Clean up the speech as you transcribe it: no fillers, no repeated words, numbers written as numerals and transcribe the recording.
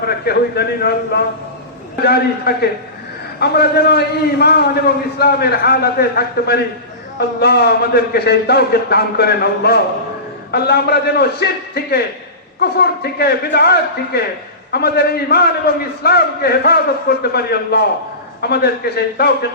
আমরা কেউই জানি না আল্লাহ। জারি থাকে, আমরা যেন ঈমান এবং ইসলামের হালাতে থাকতে পারি। আল্লাহ আমাদেরকে সেই তৌফিক দান করেন। আল্লাহ, আল্লাহ, আমরা যেন শিরক থেকে, কুফর থেকে, বিদআত থেকে আমাদের ঈমান এবং ইসলামকে হেফাজত করতে পারি। আল্লাহ আমাদেরকে সেই তৌফিক।